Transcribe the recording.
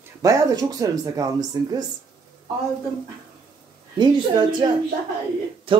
Bayağı da çok sarımsak almışsın kız. Aldım. Neyin üstüne atacaksın? Daha iyi.